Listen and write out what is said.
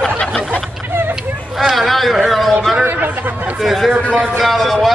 Yeah, now you'll hear a little better. Get these earplugs out of the way.